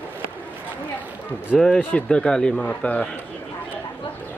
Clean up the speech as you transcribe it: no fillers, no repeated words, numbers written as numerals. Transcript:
जय सिद्धकाली माता।